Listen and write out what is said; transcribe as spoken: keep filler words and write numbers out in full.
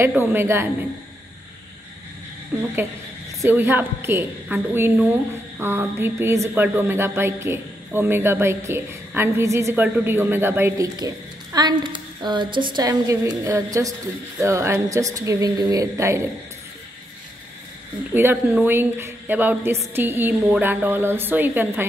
Omega M N. Okay, so we have K and we know uh, V P is equal to omega by K, omega by K, and V G is equal to d omega by d K. And uh, just I am giving uh, just uh, I am just giving you a direct, without knowing about this T E mode and all also you can find.